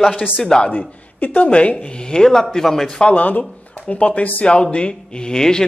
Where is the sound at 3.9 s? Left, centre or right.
Left.